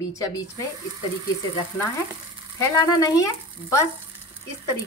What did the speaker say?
बीचा बीच में इस तरीके से रखना है, फैलाना नहीं है, बस इस तरीके।